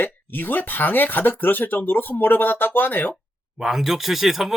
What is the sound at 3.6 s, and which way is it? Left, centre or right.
Speech, centre.